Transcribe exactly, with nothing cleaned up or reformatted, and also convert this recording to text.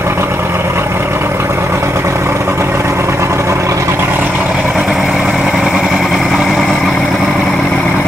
(no speech)